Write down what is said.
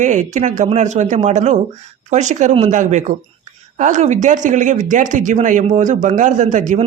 ಹೆಚ್ಚಿನ ಗಮನ ಹರಿಸುವಂತೆ ಮಾಡಲು ಪೋಷಕರು ಮುಂದಾಗಬೇಕು. ಹಾಗೂ ವಿದ್ಯಾರ್ಥಿಗಳಿಗೆ ವಿದ್ಯಾರ್ಥಿ ಜೀವನ ಎಂಬುದು ಬಂಗಾರದಂಥ ಜೀವನ.